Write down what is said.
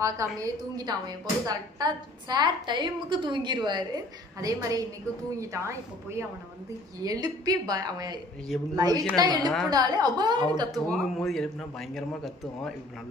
பார்க்காமயே தூங்கிட்டான். அவன் எப்போதும் கரெக்டாக சார் டைமுக்கு தூங்கிடுவாரு. அதே மாதிரி இன்னைக்கும் தூங்கிட்டான். இப்போ போய் அவனை வந்து எழுப்பி அவன் லைட்டா எழுப்புனாலே அவன் கத்துவான். தூங்கும் போது எழுப்புனா பயங்கரமாக கத்துவான். இப்போ.